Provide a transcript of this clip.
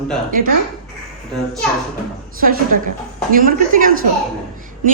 এটা? এটা 600 টাকা। 600 টাকা। নিউ মার্কেট থেকে আনছো? হ্যাঁ।